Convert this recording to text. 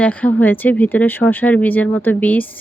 দেখা হয়েছে, ভিতরে শশার বীজের মতো বীজ।